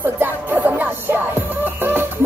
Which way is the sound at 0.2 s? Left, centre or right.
Right.